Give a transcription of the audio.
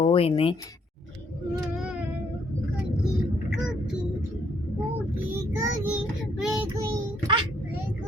എന്ന്.